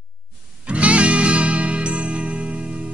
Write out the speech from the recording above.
(no speech)